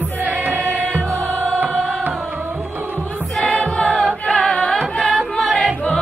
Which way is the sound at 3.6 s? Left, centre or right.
Centre.